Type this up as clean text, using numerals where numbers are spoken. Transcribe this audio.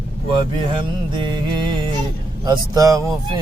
വബിഹംദിഹി അസ്തഗ്ഫിറുല്ലാഹ്.